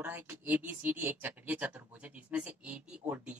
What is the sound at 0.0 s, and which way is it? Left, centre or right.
Speech, right.